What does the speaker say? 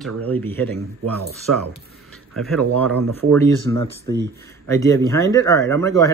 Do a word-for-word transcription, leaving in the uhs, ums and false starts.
To really be hitting well. So I've hit a lot on the forties, and that's the idea behind it. All right, I'm gonna go ahead.